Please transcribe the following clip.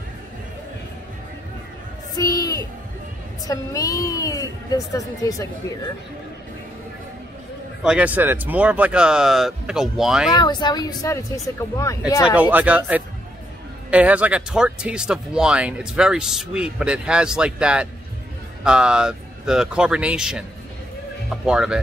See, to me, this doesn't taste like a beer. Like I said, it's more of like a wine. Wow, is that what you said? It tastes like a wine. It's like it has like a tart taste of wine. It's very sweet, but it has like that the carbonation a part of it.